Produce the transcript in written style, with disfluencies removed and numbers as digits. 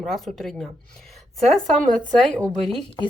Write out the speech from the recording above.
Раз у 3 дня. Це саме цей оберіг.